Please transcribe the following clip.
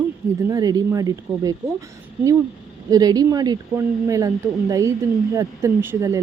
ಇದನ್ನು ರೆಡಿ ಮಾಡಿ ಇಟ್ಕೋಬೇಕು. ನೀವು ರೆಡಿ ಮಾಡಿ ಇಟ್ಕೊಂಡ್ಮೇಲಂತೂ ಒಂದು 5 ನಿಮಿಷ 10 ನಿಮಿಷದಲ್ಲೆಲ್ಲ.